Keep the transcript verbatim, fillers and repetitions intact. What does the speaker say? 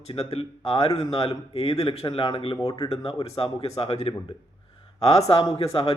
ചിഹ്നത്തിൽ ആരു നിന്നാലും ഏത് ഇലക്ഷനിലാണെങ്കിലും വോട്ടിടുന്ന ഒരു സാമൂഹ്യ സാഹചര്യമുണ്ട്. ആ സാമൂഹ്യ സാഹചര്യം.